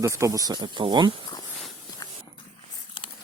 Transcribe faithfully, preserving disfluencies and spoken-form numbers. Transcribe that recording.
Автобуса «Еталон».